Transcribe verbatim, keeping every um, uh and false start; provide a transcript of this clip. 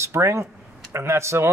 Spring, and that's the